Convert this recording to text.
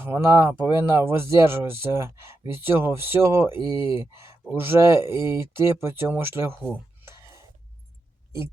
Вона повинна воздержуватися від цього всього і вже йти по цьому шляху. І